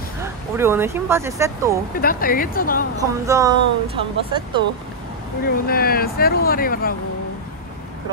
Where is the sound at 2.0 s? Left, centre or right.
Left.